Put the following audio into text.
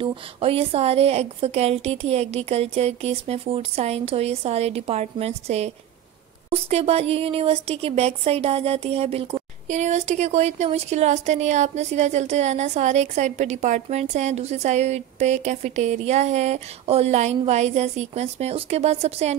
और ये सारे फैकल्टी थी एग्रीकल्चर की, इसमें फूड साइंस और ये सारे डिपार्टमेंट्स थे। उसके बाद ये यूनिवर्सिटी की बैक साइड आ जाती है। बिल्कुल यूनिवर्सिटी के कोई इतने मुश्किल रास्ते नहीं है, आपने सीधा चलते रहना। सारे एक साइड पे डिपार्टमेंट्स हैं, दूसरी साइड पे कैफेटेरिया है और लाइन वाइज है सीक्वेंस में। उसके बाद सबसे।